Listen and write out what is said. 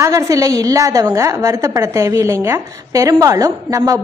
நாகர் சிலை இல்லாதவங்க வருத்தப்பட தேவையில்லைங்க. பெரும்பாலும் நம்ம